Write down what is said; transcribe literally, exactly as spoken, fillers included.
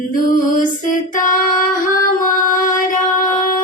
Hindustan हमारा।